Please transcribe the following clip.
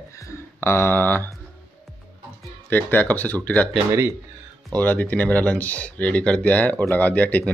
देखते हैं कब से छुट्टी रहती है मेरी। और अदिति ने मेरा लंच रेडी कर दिया है और लगा दिया टिफिन।